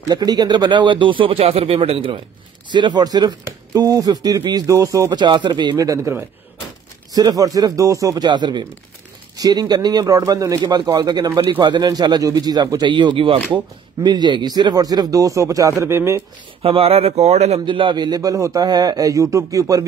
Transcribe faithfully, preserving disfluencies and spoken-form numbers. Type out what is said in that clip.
लकड़ी के अंदर बना हुआ है, दो सौ पचास रुपए में डन करवाएं। सिर्फ और सिर्फ to fifty rupees, दो सौ पचास रुपए में डन करवाएं, सिर्फ और सिर्फ दो सौ पचास रुपए में। शेयरिंग करनी है, ब्रॉड बंद होने के बाद कॉल करके नंबर लिखवा देना, इंशाल्लाह जो भी चीज आपको चाहिए होगी वो आपको मिल जाएगी। सिर्फ और सिर्फ दो सौ पचास रुपए में। हमारा रिकॉर्ड अल्हम्दुलिल्लाह अवेलेबल होता है यूट्यूब के ऊपर।